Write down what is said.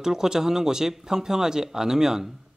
뚫고자 하는 곳이 평평하지 않으면.